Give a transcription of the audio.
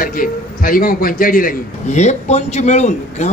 सारके सालिगांव पंचायती लागीं. हे पंच मेळून.